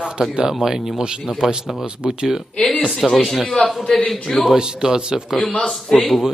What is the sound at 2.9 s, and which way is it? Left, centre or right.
A man's voice, centre.